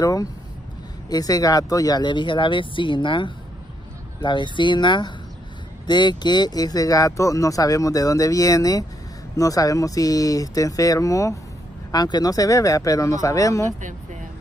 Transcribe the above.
Ese gato, ya le dije a la vecina de que ese gato no sabemos de dónde viene, no sabemos si está enfermo, aunque no se ve, ¿verdad? Pero no sabemos. No está enfermo.